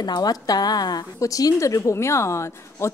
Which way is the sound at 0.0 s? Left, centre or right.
Left.